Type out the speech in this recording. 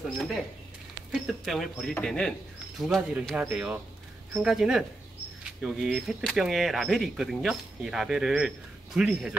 썼는데 페트병을 버릴 때는 두 가지를 해야 돼요. 한 가지는 여기 페트병에 라벨이 있거든요. 이 라벨을 분리해줘요.